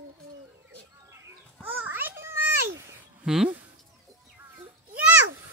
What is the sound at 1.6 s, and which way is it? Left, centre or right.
Babbling, right.